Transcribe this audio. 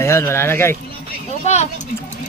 Ayun, wala na guys. Opa.